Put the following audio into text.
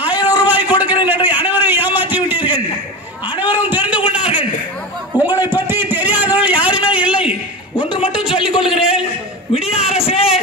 1000 ரூபாய் கொடுக்கிறேன் என்று அனைவரும் ஏமாற்றி விட்டீர்கள். அனைவரும் தெரிந்து கொண்டார்கள். உங்களை பற்றி தெரியாதவர்கள் யாருமே இல்லை. ஒன்று மட்டும் சொல்லிக் கொள்கிறேன், விடிய அரசே.